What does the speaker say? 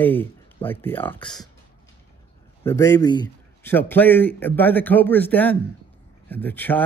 Like the ox. The baby shall play by the cobra's den, and the child.